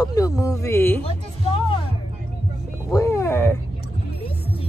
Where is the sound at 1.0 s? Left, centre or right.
Centre.